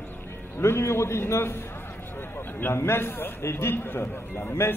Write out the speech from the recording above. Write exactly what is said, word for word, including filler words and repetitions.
Le numéro dix-neuf, La Messe est dite. La Messe.